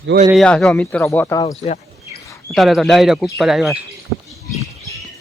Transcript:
જોઈ રહ્યા છો મિત્રો, બહુ તળાવ છે. અત્યારે તો ડાયરેક્ટ ઉપર આવ્યા છે.